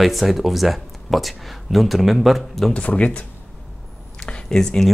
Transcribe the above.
Right side of the body. Don't remember, don't forget, is in.